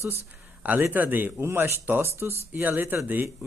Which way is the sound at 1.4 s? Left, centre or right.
Right.